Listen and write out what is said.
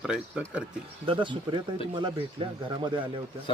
प्रयत्न करतील. दादा, सुप्रियाताई तुम्हाला भेटल्या, घरामध्ये आल्या होत्या?